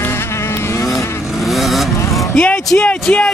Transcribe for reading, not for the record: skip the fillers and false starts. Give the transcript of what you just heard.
Jedź, jedź, jedź!